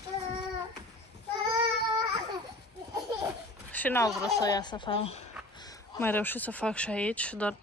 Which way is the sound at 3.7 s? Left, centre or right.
Centre.